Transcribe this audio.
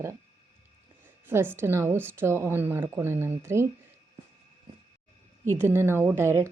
First ನಾವು stove on ಮಾಡ್ಕೊಳೋಣಂತ್ರಿ. ಇದನ್ನು ನಾವು ಡೈರೆಕ್ಟ್.